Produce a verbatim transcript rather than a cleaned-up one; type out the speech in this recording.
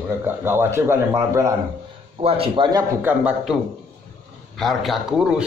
Gak, gak wajib kan yang malah penan. Kewajibannya bukan waktu harga kurus.